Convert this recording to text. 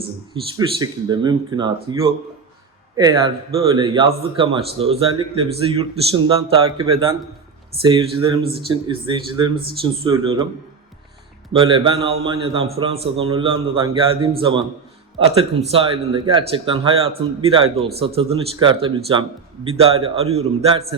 Hiçbir şekilde mümkünatı yok. Eğer böyle yazlık amaçlı, özellikle bizi yurt dışından takip eden seyircilerimiz için, izleyicilerimiz için söylüyorum. Böyle ben Almanya'dan, Fransa'dan, Hollanda'dan geldiğim zaman Atakum sahilinde gerçekten hayatın bir ayda olsa tadını çıkartabileceğim bir daire arıyorum derseniz.